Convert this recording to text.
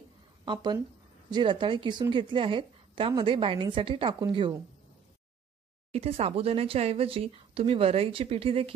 आपण जे रताळे किसून घेतले आहेत त्यामध्ये बाइंडिंगसाठी टाकून घेऊ. इथे साबुदाण्याच्या ऐवजी तुम्ही वरईची पिठी देखील.